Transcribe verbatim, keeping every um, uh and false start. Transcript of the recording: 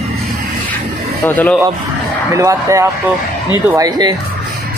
तो चलो अब मिलवाते हैं आपको नीतू भाई से।